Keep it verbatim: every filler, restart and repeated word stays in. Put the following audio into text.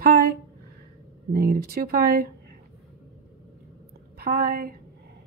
Pi, negative two pi, pi.